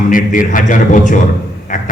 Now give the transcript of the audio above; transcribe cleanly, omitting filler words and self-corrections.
সামনের 1500 বছর একটা।